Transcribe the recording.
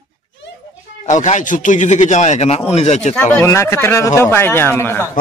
ᱟᱨ ᱵᱟᱠᱷᱟᱡ ᱥᱩᱛᱩ ᱡᱩᱫᱤ ᱠᱚ ᱡᱟᱶᱟᱭ ᱠᱟᱱᱟ, ᱩᱱᱤ ᱫᱚ ᱪᱮᱫ ᱯᱟᱲᱟᱣ? ᱚᱱᱟ ᱠᱷᱮᱛᱨᱮ ᱨᱮᱫᱚ ᱵᱟᱭ ᱧᱟᱢᱟ᱾